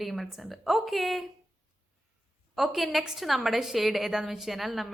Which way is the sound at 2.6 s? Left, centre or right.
Centre.